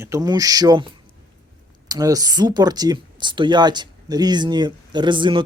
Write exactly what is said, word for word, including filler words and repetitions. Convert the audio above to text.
Тому що в супорті стоять різні резино.